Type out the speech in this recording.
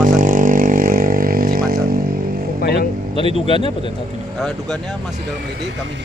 Cimacan. Kalau dari dugaannya apa dan saat ini? Dugaannya masih dalam lidik, kami.